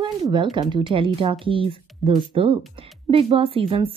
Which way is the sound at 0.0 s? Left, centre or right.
Centre.